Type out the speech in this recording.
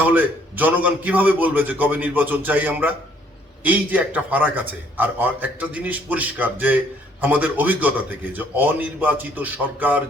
তাহলে জনগণ কিভাবে বলবে যে কবে নির্বাচন চাই আমরা? এই যে একটা ফারাক আছে। আর একটা জিনিস পরিষ্কার যে আমাদের অভিজ্ঞতা থেকে যে অনির্বাচিত সরকার।